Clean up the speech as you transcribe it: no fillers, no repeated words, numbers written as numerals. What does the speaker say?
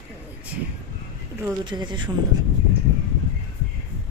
রোদ উঠে গেছে সুন্দর।